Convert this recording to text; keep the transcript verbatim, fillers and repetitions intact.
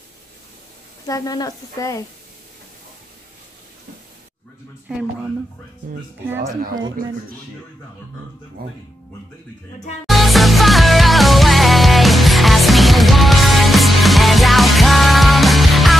Because I have nothing else to say. Hey, Mama. Mm. Can I have some pet medicine? So far away. Ask me once and I'll come.